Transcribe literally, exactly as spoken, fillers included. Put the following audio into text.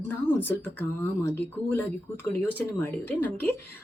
ನಾವು ಒಂದು ಸ್ವಲ್ಪ ಕಾಮಾಗಿ, ಕೂಲಾಗಿ ಕೂತ್ಕೊಂಡು ಯೋಚನೆ ಮಾಡಿದರೆ ನಮಗೆ.